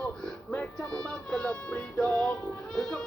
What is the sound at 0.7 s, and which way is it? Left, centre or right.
Music, centre.